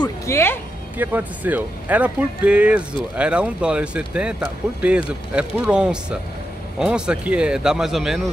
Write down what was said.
Por quê? O que aconteceu? Era por peso, era $1,70 por peso, é por onça. Onça que dá mais ou menos.